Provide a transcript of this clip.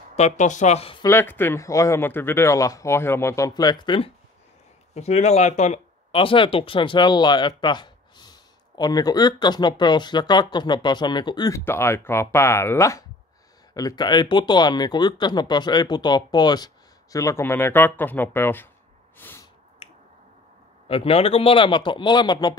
Tai tuossa Flectin ohjelmointivideolla ohjelmoin ton Flectin. Ja siinä laitoin asetuksen sellainen, että on niinku ykkösnopeus ja kakkosnopeus on niinku yhtä aikaa päällä. Eli ei putoa, niinku ykkösnopeus ei putoa pois silloin kun menee kakkosnopeus. Et ne on niinku molemmat.